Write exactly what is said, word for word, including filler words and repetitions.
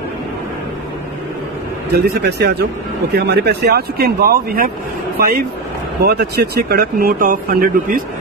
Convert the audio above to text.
जल्दी से पैसे आ जाओ। ओके, हमारे पैसे आ चुके हैं। Wow, we have five बहुत अच्छे अच्छे कड़क note of hundred rupees.